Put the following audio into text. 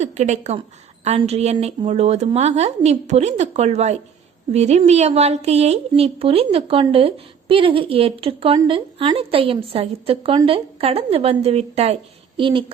கிடைக்கும். அன்று என்னை முழுவதுமாக நீ புரிந்து கொள்வாய். விரும்பிய வாழ்க்கையை நீ புரிந்து கொண்டு பிறகு ஏற்றுக்கொண்டு அனைத்தையும் சகித்து கொண்டு கடந்து வந்துவிட்டாய். இனி.